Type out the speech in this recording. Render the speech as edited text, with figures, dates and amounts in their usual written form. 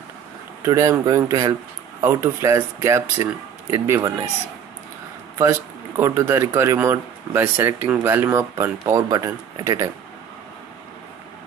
Today I am going to help how to flash GApps in Redmi 1S. First, go to the recovery mode by selecting volume up and power button at a time.